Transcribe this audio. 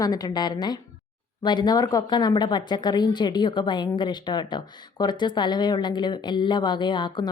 വന്നിട്ടുണ്ടായിരുന്നേ. വരുന്നവർക്കൊക്കെ നമ്മുടെ പച്ചക്കറിയും ചെടിയൊക്കെ ഭയങ്കര ഇഷ്ടമാണ് കേട്ടോ. കുറച്ച് സ്ഥലമേ ഉള്ളെങ്കിലും എല്ലാ വകയും ആക്കുന്നു.